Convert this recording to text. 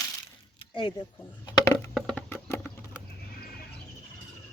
এই দেখুন।